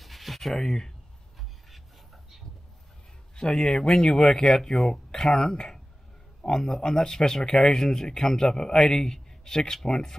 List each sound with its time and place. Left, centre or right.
0.0 s a sound: centre
0.6 s speech: centre
3.3 s speech: centre
5.1 s speech: centre